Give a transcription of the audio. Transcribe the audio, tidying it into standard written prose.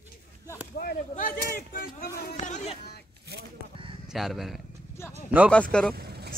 4 में नो पास करो।